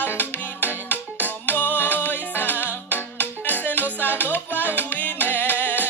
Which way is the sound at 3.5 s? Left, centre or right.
Left.